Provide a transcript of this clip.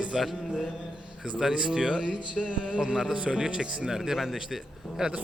Kızlar istiyor. Onlar da söylüyor çeksinler diye. Ben de işte herhalde.